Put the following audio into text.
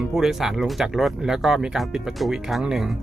ผู้โดยสารลงจากรถ แล้วก็มีการปิดประตูอีกครั้งหนึ่ง